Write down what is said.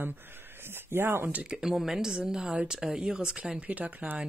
Ja, und im Moment sind halt Iris Klein, Peter Klein,